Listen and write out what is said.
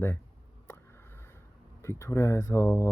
네, 빅토리아에서.